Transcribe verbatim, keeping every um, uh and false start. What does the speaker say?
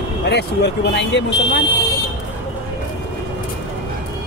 अरे सुअर क्यों बनाएंगे मुसलमान?